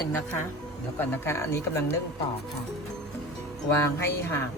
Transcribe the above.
นะคะ เดี๋ยวก่อนนะคะ อันนี้กำลังนึ่งต่อค่ะ วางให้ห่าง